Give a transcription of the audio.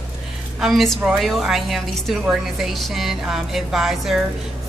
I'm Miss Royal. I am the student organization advisor.